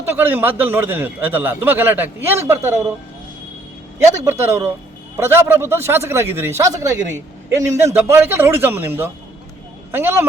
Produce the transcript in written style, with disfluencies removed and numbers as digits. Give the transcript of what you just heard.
ಕಡೆ ನಿಮ್ಮ ಮಾತಲ್ಲಿ ನೋಡ್ತೀನಿ, ಆಯ್ತಲ್ಲ, ತುಂಬ ಗಲಾಟೆ ಆಗ್ತದೆ. ಏನಕ್ಕೆ ಬರ್ತಾರೆ ಅವರು? ಯಾತಕ್ಕೆ ಬರ್ತಾರೆ ಅವರು? ಪ್ರಜಾಪ್ರಭುತ್ವದ ಶಾಸಕರಾಗಿದ್ದೀರಿ, ಶಾಸಕರಾಗಿರಿ. ಏನು ನಿಮ್ದೇನು ದಬ್ಬಾಳಿಕೆ, ರೌಡಿಸಮ್ ನಿಮ್ಮದು? ಹಾಗೆಲ್ಲ.